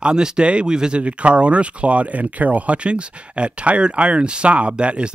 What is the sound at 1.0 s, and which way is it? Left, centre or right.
Speech, right.